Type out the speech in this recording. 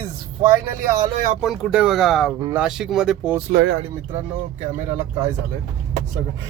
Finally आलोय आपण कुठे बघा, नाशिकमध्ये पोहोचलोय. आणि मित्रांनो, कॅमेराला काय झालंय सगळं.